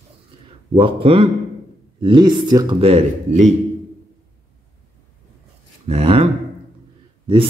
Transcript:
وقم لاستقباله، لي، نعم.